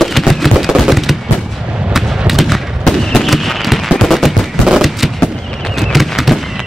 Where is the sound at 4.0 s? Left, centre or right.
Centre.